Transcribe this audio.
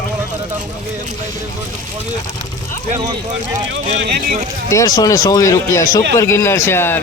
1324 રૂપિયા સુપર ગિરનાર છે આ.